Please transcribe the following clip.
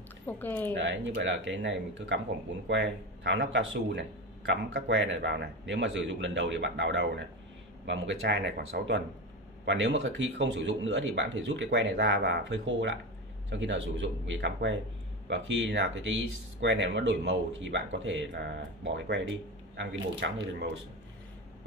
Ok. Đấy, như vậy là cái này mình cứ cắm khoảng 4 que, tháo nắp cao su này, cắm các que này vào này. Nếu mà sử dụng lần đầu thì bạn đào đầu này, và một cái chai này khoảng 6 tuần. Và nếu mà khi không sử dụng nữa thì bạn có thể rút cái que này ra và phơi khô lại trong khi nào sử dụng vì cắm que. Và khi nào cái que này nó đổi màu thì bạn có thể là bỏ cái que đi, đang cái màu trắng thì thành màu.